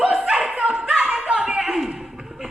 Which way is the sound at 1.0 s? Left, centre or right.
Centre.